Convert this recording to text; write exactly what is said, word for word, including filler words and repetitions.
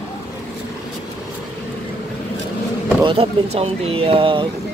Nội thất bên trong thì uh,